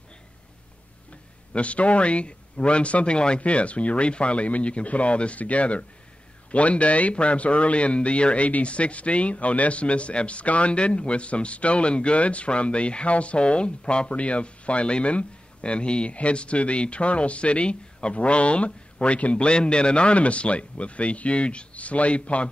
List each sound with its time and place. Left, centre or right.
1.5 s a man's voice: left